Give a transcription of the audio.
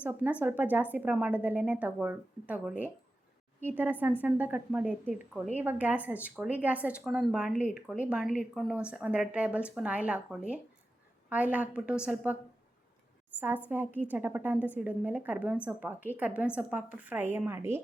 ಸೊಪ್ಪನ್ನ ಸ್ವಲ್ಪ ಜಾಸ್ತಿ ಪ್ರಮಾಣದಲ್ಲೇ ತಗೊಳ್ಳಿ. ಈ ಥರ ಸಣ್ಣ ಸಣ್ಣದಾಗಿ ಕಟ್ ಮಾಡಿ ಎತ್ತಿಟ್ಕೊಳ್ಳಿ. ಇವಾಗ ಗ್ಯಾಸ್ ಹಚ್ಕೊಳ್ಳಿ. ಗ್ಯಾಸ್ ಹಚ್ಕೊಂಡು ಒಂದು ಬಾಣಲಿ ಇಟ್ಕೊಳ್ಳಿ. ಬಾಣಲಿ ಇಟ್ಕೊಂಡು ಒಂದೆರಡು table spoon oil ಹಾಕ್ಕೊಳ್ಳಿ. ಆಯಿಲ್ ಹಾಕ್ಬಿಟ್ಟು ಸ್ವಲ್ಪ ಸಾಸಿವೆ ಹಾಕಿ ಚಟಪಟ ಅಂತ ಸಿಡಿದ್ಮೇಲೆ ಕರ್ಬೇವಿನ ಸೊಪ್ಪು ಹಾಕಿ. ಕರ್ಬೇವಿನ ಸೊಪ್ಪು ಹಾಕ್ಬಿಟ್ಟು ಫ್ರೈ ಮಾಡಿ.